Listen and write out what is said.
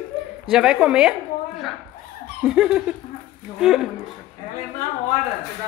Já vai comer? Já. Eu amo isso aqui. Ela é na hora.